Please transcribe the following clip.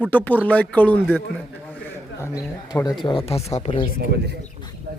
कुठं पुरलाय कळून देत नाही. आणि थोड्याच वेळात हा साप रेस्क्यू.